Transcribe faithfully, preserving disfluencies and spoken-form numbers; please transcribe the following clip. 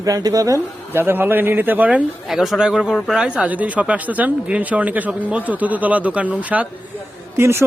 Guarantee পাবেন। যাদের ভালো লাগে নিয়ে নিতে পারেন, এগারোশো টাকা করে পড়বে প্রাইস। আর যদি শপে আসতে চান, green Swarnika shopping mall, চতুর্থ তলা, দোকান নং সাত, তিনশো।